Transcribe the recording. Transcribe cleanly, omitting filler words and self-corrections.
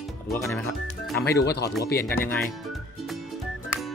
ถอดหัวกันนะครับทำให้ดูว่าถอดหัวเปลี่ยนกันยังไง